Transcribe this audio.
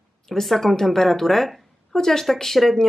wysoką temperaturę, chociaż tak średnio.